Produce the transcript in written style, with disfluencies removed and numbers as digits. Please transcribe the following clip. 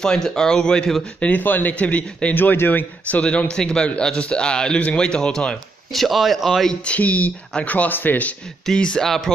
Find our overweight people, they need to find an activity they enjoy doing so they don't think about just losing weight the whole time. HIIT and CrossFit. These